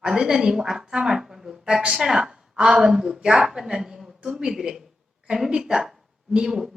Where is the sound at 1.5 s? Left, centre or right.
Centre.